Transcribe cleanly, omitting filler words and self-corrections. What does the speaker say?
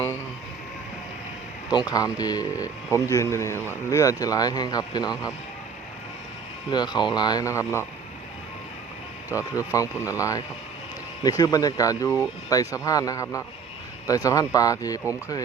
ตรงข้ามที่ผมยืนอยู่นี่ว่าเรือจะหลายแห่งครับพี่น้องครับ เรือเขาหลายนะครับเนาะ จอดเรือฟังผุนหลายครับ นี่คือบรรยากาศอยู่ใต้สะพานนะครับเนาะ ใต้สะพานปลาที่ผมเคย